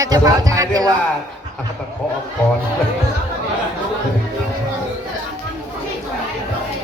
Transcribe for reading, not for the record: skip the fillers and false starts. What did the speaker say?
ภาษาไทยเรียกว่าตะขออคอน.